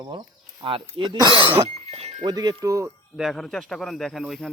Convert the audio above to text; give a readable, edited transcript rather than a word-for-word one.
বড়। আর এদিকে ওইদিকে একটু দেখার চেষ্টা করেন, দেখেন ওইখান।